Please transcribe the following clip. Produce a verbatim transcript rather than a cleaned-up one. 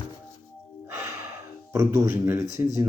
Продовження ліцензії.